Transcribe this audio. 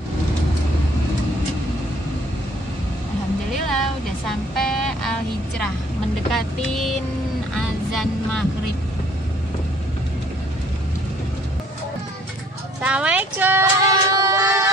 Alhamdulillah udah sampai Al-Hijrah, mendekatin azan maghrib. Assalamualaikum.